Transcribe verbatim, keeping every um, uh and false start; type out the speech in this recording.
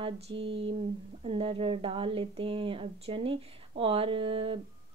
जी अंदर डाल लेते हैं अब चने और।